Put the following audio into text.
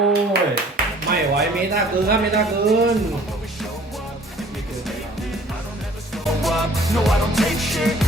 ยไม่ไหว meta เกินครับ meta เกิน Up, no, I don't take shit.